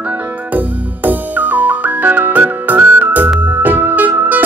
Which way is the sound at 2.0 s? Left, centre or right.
Right.